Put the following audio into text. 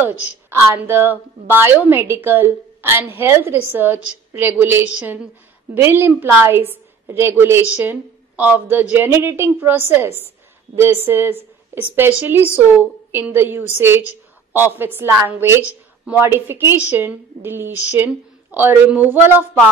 And the Biomedical and Health Research Regulation Bill implies regulation of the gene editing process. This is especially so in the usage of its language, modification, deletion or removal of